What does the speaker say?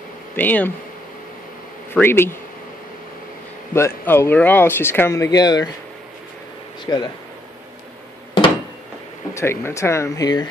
Bam. Freebie. But overall, she's coming together. Just gotta take my time here.